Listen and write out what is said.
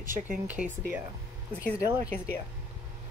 Chicken quesadilla. Is it quesadilla or quesadilla?